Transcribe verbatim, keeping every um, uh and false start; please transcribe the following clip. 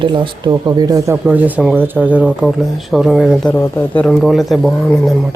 Last ఒక video అయితే upload చేసాం కదా, చార్జర్ వర్కౌట్ లేదు. షోరూమ్ వెళ్ళిన తర్వాత అయితే రెండు రోజులు అయితే బాగుంది అనమాట.